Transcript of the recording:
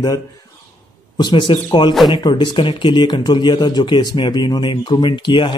अंदर, उसमें सिर्फ कॉल कनेक्ट और डिस्कनेक्ट के लिए कंट्रोल दिया था, जो कि इसमें अभी इन्होंने इम्प्रूवमेंट किया है।